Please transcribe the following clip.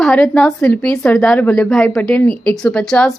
ભારતના શિલ્પી સરદાર વલ્લભભાઈ પટેલની 150.